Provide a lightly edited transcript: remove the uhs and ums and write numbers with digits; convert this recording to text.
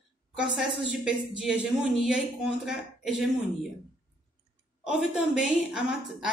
processos de hegemonia e contra-hegemonia. Houve também a